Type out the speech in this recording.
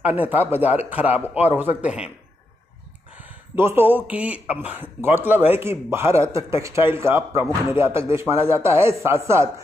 अन्यथा बाजार खराब और हो सकते हैं। दोस्तों की गौरतलब है कि भारत टेक्सटाइल का प्रमुख निर्यातक देश माना जाता है। साथ साथ